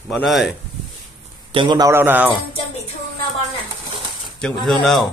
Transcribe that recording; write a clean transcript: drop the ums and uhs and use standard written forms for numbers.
Bon ơi, chân con đau đâu nào? Chân bị thương đâu Bon nè. Chân bị thương đâu?